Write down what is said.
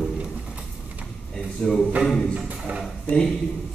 And so families, thank you.